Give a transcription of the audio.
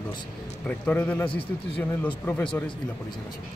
Los rectores de las instituciones, los profesores y la Policía Nacional.